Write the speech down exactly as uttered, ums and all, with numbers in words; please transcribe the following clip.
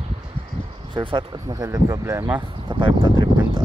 Fil-fatt qatt ma kelli problema ta' pipe ta' drip.